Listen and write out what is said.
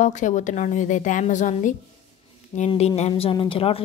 Box అయిపోతున్నాను. ఇదైతే అమెజాన్ది. నేను దీన్ని అమెజాన్ నుంచి ఆర్డర్.